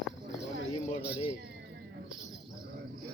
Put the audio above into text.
நீயும் போடுறா டேய்.